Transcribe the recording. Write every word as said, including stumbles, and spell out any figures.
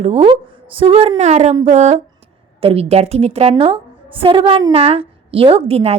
सुवर्ण आरंभ. तर विद्यार्थी मित्रांनो, सर्वांना योग दिना.